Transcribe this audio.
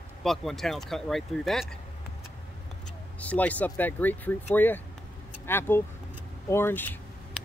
Buck 110 will cut right through that. Slice up that grapefruit for you. Apple, orange.